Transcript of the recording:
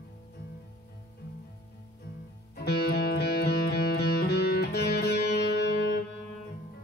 (no speech)